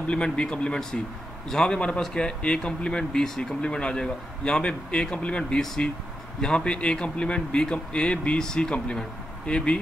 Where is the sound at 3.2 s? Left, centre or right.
Centre.